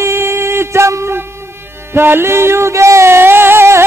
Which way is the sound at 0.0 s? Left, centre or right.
Right.